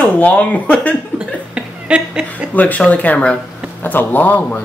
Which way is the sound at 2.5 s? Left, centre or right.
Centre.